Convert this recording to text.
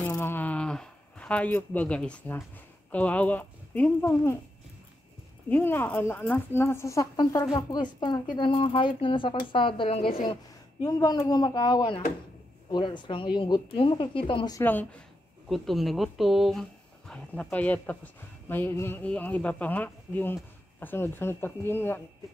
Yung mga hayop ba guys na kawawa, yung bang yung nasasaktan talaga ako guys pag nakita ng mga hayop na nasa kalsada lang guys, yung bang nagmamakaawa na wala silang yung makikita mo silang gutom na gutom, payat na payat, tapos may yung iba pa nga yung pasunod-sunod pa yung.